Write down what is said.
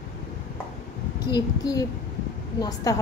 কি কি নাস্তা।